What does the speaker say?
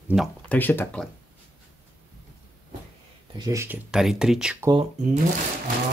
No, takže takhle. Takže ještě tady tričko, no a.